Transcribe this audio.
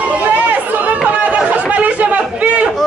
וסובב פה מעגל חשמלי שמפעיל.